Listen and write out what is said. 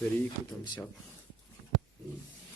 Рійку там всяку.